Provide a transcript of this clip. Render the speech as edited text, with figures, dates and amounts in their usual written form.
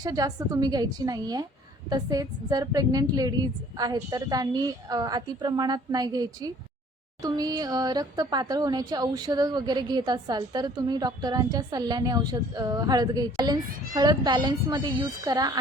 जास्त तुम्ही घ्यायची नाही आहे. तसेच जर प्रेग्नंट लेडीज आहेत तर त्यांनी अतिप्रमाणात नाही घ्यायची. तुम्ही रक्त पातळ होण्याची औषधं वगैरे घेत असाल तर तुम्ही डॉक्टरांच्या सल्ल्याने औषध हळद घ्यायची. हळद बॅलन्समध्ये यूज करा.